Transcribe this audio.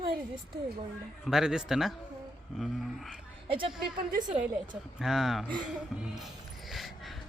भारी दिसतोय गोल्डन. भारी दिसतं ना? याच्यात मी पण दिसू राहिले याच्यात. हां.